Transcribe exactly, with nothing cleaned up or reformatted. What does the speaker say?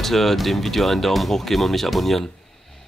Dem Video einen Daumen hoch geben und mich abonnieren.